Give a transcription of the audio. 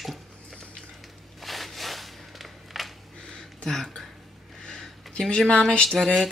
Tak. Tím, že máme čtverec,